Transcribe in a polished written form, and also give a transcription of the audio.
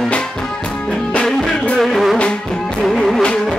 And maybe later we can get.